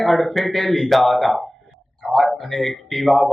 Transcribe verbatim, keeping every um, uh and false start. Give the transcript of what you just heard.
અડફેટે લીધા હતા. કાર અને એક્ટિવા.